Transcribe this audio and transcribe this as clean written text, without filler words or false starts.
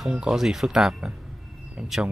Không có gì phức tạp cả. Anh trồng.